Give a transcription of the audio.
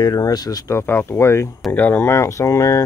And rest of this stuff out the way. And got our mounts on there.